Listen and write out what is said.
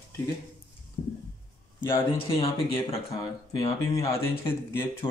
ठीक है। ये आधे इंच का यहाँ पे गैप रखा हुआ है, तो यहाँ पे भी आधे इंच का गैप छोड़।